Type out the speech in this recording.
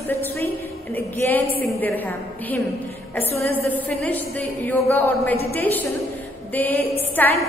The tree and again sing their hymn. As soon as they finish the yoga or meditation, they stand.